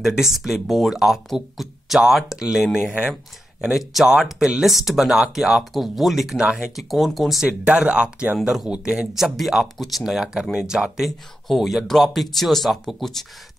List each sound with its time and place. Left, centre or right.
0.0 s speech: centre
7.4 s speech: centre
11.1 s speech: centre